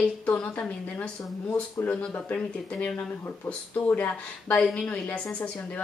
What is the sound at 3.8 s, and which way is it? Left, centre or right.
A woman's voice, left.